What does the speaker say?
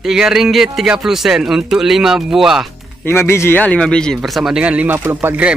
3 ringgit 30 sen untuk 5 buah. 5 biji ya, 5 biji bersama dengan 54 gram.